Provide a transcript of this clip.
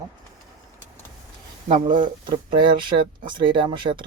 നമ്മൾ തൃപ്രയാർ ശ്രീരാമക്ഷേത്ര.